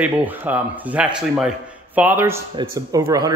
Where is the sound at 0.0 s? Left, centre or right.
Centre.